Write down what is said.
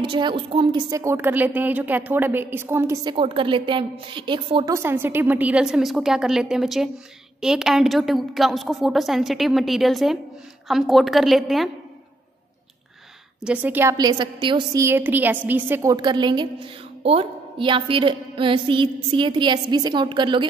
जो है उसको हम किससे कोट कर लेते हैं, ये जो कैथोड है इसको हम किससे कोट कर लेते हैं, एक photo sensitive material से हम इसको क्या कर लेते हैं बच्चे, एक एंड जो ट्यूब का उसको photo sensitive material से हम कोट कर लेते हैं। जैसे कि आप ले सकते हो Ca3Sb से कोट कर लेंगे, और या फिर Ca3Sb से कोट कर लोगे।